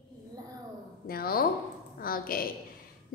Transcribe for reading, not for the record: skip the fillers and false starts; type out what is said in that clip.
No. No? Okay.